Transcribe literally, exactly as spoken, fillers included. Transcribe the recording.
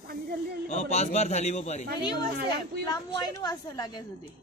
অ, পাঁচবাৰ ঢালিব পাৰি। হেৰিও আছে, প্লাম ৱাইনো আছে লাগে যদি।